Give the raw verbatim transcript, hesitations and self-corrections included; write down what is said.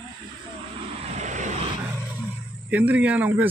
எந்திரிங்க, நான் பேச.